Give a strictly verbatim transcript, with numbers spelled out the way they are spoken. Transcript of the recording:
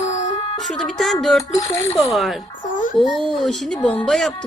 Şurada bir tane dörtlü combo var. Oo, şimdi bomba yaptık.